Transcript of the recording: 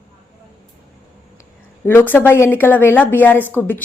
లోక్సభ ఎన్నికల వేళ బీఆర్ఎస్కు బిగ్